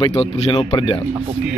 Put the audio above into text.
Být odpruženou prdel. A popíjej.